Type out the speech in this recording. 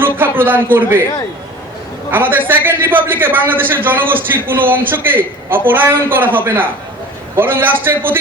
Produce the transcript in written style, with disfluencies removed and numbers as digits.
সুরক্ষা প্রদান করবে। আমাদের সেকেন্ড রিপাবলিকে বাংলাদেশের জনগোষ্ঠীর কোনো অংশকে অপরায়ণ করা হবে না, বরং রাষ্ট্রের প্রতি।